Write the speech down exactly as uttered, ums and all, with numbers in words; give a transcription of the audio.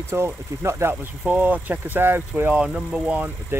If you've not dealt with us before, check us out. We are number one.